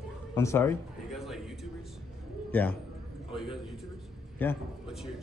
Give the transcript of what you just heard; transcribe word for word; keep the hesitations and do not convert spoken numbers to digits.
I'm sorry? Are you guys like YouTubers? Yeah. Oh, you guys are YouTubers? Yeah. What's your